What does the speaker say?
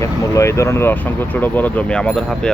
মূল্য। এই ধরনের অসংখ্য ছোট বড় জমি আমাদের হাতে।